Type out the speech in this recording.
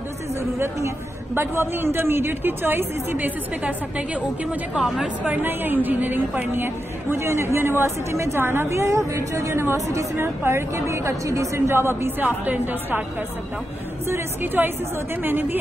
से ज़रूरत नहीं है, बट वो अपनी इंटरमीडिएट की चॉइस इसी बेसिस पे कर सकता है कि ओके, मुझे कॉमर्स पढ़ना है या इंजीनियरिंग पढ़नी है, मुझे यूनिवर्सिटी में जाना भी है या वर्चुअल यूनिवर्सिटी से मैं पढ़ के भी एक अच्छी डिसेंट जॉब अभी से after inter start कर सकता हूँ। सो रिस्की चॉइसेस होते हैं। मैंने भी।